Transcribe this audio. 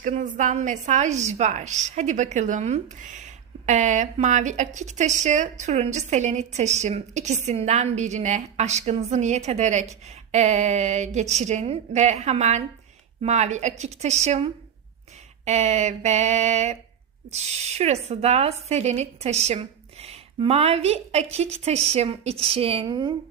Aşkınızdan mesaj var. Hadi bakalım. Mavi akik taşı, turuncu selenit taşım. İkisinden birine aşkınızı niyet ederek geçirin ve hemen mavi akik taşım ve şurası da selenit taşım. Mavi akik taşım için.